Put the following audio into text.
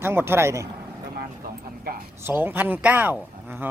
ทั้งหมดเท่าไหร่นี่ ประมาณ 2,900 2,900